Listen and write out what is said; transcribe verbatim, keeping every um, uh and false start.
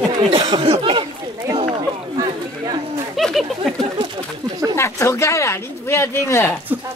走开了，你不要听了。